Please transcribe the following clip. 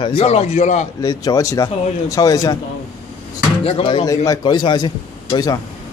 而家落雨咗啦。你做一次啦，抽起先。而家咁樣你唔係舉上去先，舉上去。